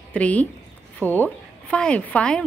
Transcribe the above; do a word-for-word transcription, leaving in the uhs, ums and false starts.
three, four, five. Five.